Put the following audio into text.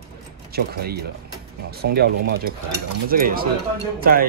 就可以了啊，松掉螺帽就可以了。我们这个也是在。